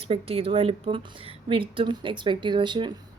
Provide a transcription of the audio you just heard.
Expect ചെയ്തു, വലിപ്പം വിടുത്തും expect ചെയ്തു. പക്ഷേ.